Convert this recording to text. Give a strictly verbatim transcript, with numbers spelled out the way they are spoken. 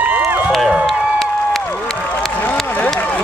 Claire.